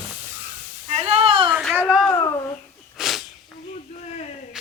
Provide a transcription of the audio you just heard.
Hello, গেল।